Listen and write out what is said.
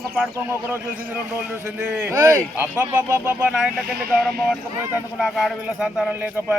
పాడుకోంగ ఒక రోజు చూసింది, 2 రోజులు చూసింది. అబ్బబ్బబ్బబ్బా, నా ఇంట్లోకి వెళ్ళి గౌరమ్మ పట్టుకుపోయేందుకు నాకు ఆడపిల్ల సంతానం లేకపోయా.